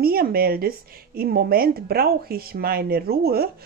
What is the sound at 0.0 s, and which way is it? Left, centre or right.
Speech, right.